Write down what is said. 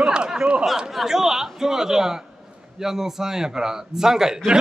今日はじゃあ矢野さんやから3回で。